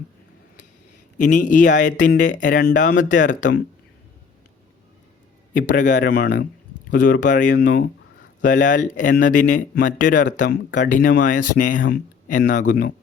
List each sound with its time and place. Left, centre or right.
1.2 s speech: left
5.5 s speech: left